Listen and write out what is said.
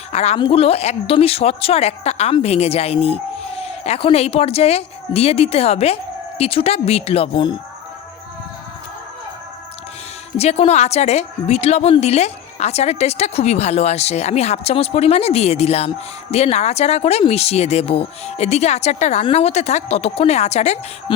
আর আমগুলো একদমই স্বচ্ছ আর একটা আম ভেঙে যায়নি। এখন এই পর্যায়ে দিয়ে দিতে হবে কিছুটা বিট লবণ। যে কোনো আচারে বিট লবণ দিলে আচারের টেস্টটা খুবই ভালো আসে। আমি হাফ চামচ পরিমাণে দিয়ে দিলাম। দিয়ে নাড়াচাড়া করে মিশিয়ে দেব। এদিকে আচারটা রান্না হতে থাক, ততক্ষণে আচারের।